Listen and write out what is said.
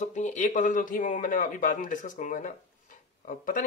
सकती हैं। एक पजल जो थी वो मैंने अभी बाद में डिस्कस करूंगा, है ना। पता नहीं।